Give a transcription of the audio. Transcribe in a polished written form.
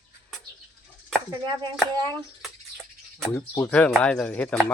แต่แล้วแพงๆ ปุ๋ยแพงหลายแล้วเฮ็ดน้ำ